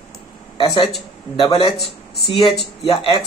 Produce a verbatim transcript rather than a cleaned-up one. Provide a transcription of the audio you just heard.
S H, double H, C H या x.